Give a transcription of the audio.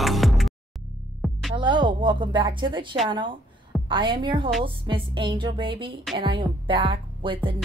Hello, welcome back to the channel. I am your host, Miss Angel Baby, and I am back with